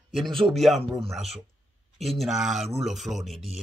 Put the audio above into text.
Yɛnim sɛ obiara mboro mmara so. Yɛn nyinaa rule of law na yɛde yɛ.